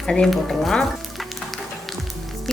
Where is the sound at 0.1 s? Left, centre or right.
Centre.